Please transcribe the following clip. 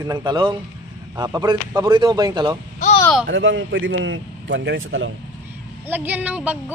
Ng talong. Paborito mo ba yung talong? Oo. Ano bang pwede mong kuwan gawin sa talong? Lagyan ng bago.